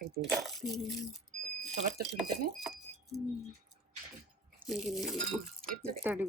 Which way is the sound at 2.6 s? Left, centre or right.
Centre.